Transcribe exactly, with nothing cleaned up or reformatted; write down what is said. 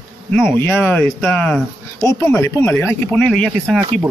No, ya está. Oh, póngale, póngale, hay que ponerle ya que están aquí.